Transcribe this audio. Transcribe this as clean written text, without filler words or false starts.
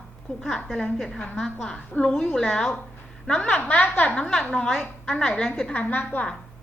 ขรุขระจะแรงเสียดทานมากกว่า รู้อยู่แล้ว น้ำหนักมากกับน้ำหนักน้อย อันไหนแรงเสียดทานมากกว่า?